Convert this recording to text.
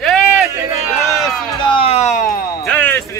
Jai Shri Ram. Jai Shri.